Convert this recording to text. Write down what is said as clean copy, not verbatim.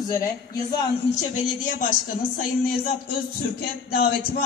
Üzere Yazıhan İlçe Belediye Başkanı Sayın Nevzat Öztürk'e davetimi